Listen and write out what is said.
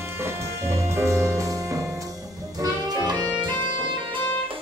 (no speech)